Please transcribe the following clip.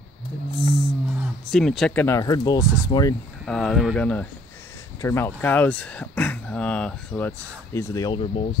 It's semen checking our herd bulls this morning. Then we're gonna turn them out cows. So these are the older bulls.